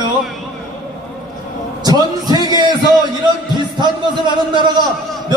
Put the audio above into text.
전 세계에서 이런 비슷한 것을 하는 나라가.